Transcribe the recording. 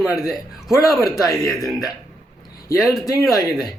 ಮಾಡಿದೆ, ಹುಳ ಬರ್ತಾ ಇದೆ ಅದರಿಂದ. 2 ತಿಂಗಳಾಗಿದೆ.